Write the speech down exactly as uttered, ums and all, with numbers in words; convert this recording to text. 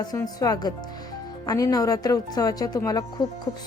स्वागत आणि नवरात्र उत्सवाच्या तुम्हाला खूप खूप.